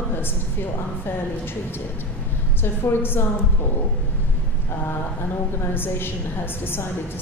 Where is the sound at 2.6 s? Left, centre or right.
Left.